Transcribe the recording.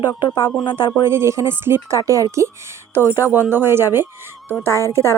Doctor পাবো না, তারপরে যে যেখানে স্লিপ কাটে আর কি, তো ওইটাও বন্ধ হয়ে যাবে। তো তাই আর কি।